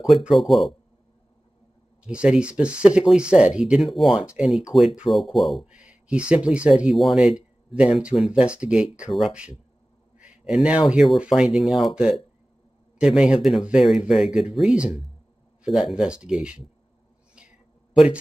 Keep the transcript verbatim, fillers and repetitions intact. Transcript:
Quid pro quo. He said he specifically said he didn't want any quid pro quo. He simply said he wanted them to investigate corruption. And now here we're finding out that there may have been a very, very good reason for that investigation. But it's